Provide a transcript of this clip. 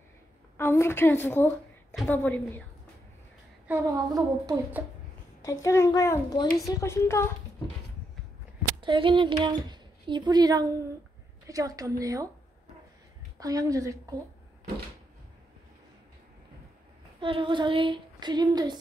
아무렇게나 두고 닫아버립니다. 자, 그럼 아무도 못 보겠죠? 자, 이쪽엔 과연 무엇이 있을 것인가? 자, 여기는 그냥 이불이랑 베개밖에 없네요. 방향제도 있고. 그리고 저기 그림도 있어요.